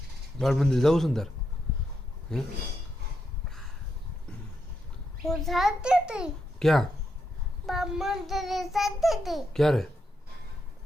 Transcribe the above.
બાળ મંદિર જવું છે ને તારે? હે? હું જાતી હતી. ક્યાં? બાળ મંદિરે જતી હતી. ક્યારે?